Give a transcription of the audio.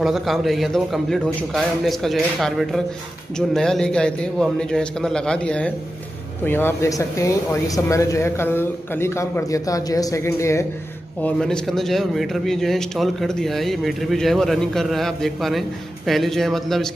थोड़ा सा काम रह गया था, वो कंप्लीट हो चुका है। हमने इसका जो है कार्बोरेटर जो नया लेके आए थे वो हमने जो है इसके अंदर लगा दिया है। तो यहाँ आप देख सकते हैं। और ये सब मैंने जो है कल ही काम कर दिया था। आज जो है सेकंड डे है और मैंने इसके अंदर जो है मीटर भी जो है इंस्टॉल कर दिया है। ये मीटर भी जो है वो रनिंग कर रहा है, आप देख पा रहे हैं। पहले जो है मतलब इसके